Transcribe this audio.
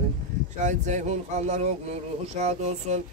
Şəhid Ceyhun Xanlar oğlunun ruhu şad olsun.